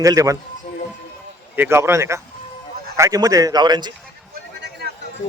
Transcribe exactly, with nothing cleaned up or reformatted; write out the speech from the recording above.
Single ते पण एक गावरान आहे का? काय किंमत आहे गावरानची?